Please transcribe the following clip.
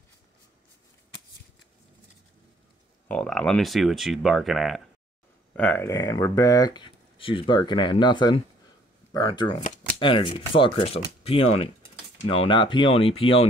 Hold on, let me see what she's barking at. Alright, and we're back. She's barking at nothing. Burn through them. Energy, Fog Crystal, Peony. No, not Peony, Peony.